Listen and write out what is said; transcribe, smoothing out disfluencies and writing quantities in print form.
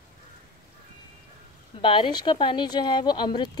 बारिश का पानी जो है वो अमृत।